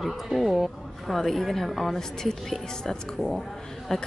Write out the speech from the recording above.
Pretty cool. Wow, they even have Honest toothpaste. That's cool. I